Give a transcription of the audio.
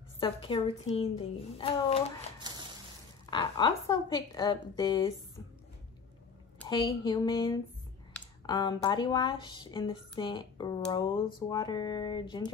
Self-care routine, then you know. I also picked up this Hey Humans body wash in the scent Rose Water Ginger.